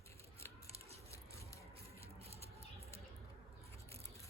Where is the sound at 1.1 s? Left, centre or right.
Centre.